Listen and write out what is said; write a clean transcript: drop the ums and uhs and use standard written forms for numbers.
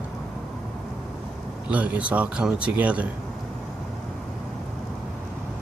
Look, it's all coming together.